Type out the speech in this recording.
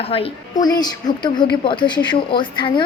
হয়। পুলিশ, ভুক্তভোগী পথশিশু ও স্থানীয়।